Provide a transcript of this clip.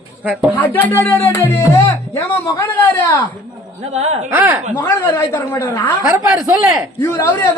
அடடடடடடே, ஏமா மொகனகாரு? என்னப்பா? மொகனகாரு வாய் திறக்க மாட்டாரா? கருப்பாரு சொல்லு. இவர் அவரே.